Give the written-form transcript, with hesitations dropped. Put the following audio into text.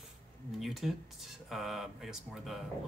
muted, I guess more the